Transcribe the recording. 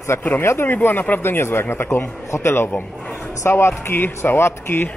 Którą jadłem i była naprawdę niezła, jak na taką hotelową. Sałatki, sałatki.